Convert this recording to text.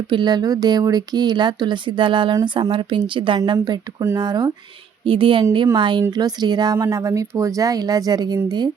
పిల్లలు దేవుడికి ఇలా తులసి దళాలను సమర్పించి దండం పెట్టుకున్నారు. ఇది అండి మా ఇంట్లో శ్రీరామ నవమి పూజ ఇలా జరిగింది.